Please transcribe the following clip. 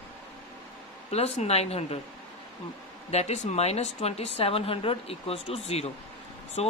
Plus 900, that is minus 2700 equals to 0. So